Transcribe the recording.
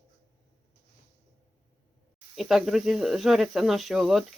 І так, друзі, жаряться наші оладки.